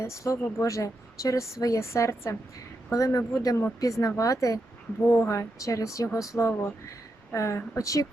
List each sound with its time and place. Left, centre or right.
0.0 s a woman's voice: left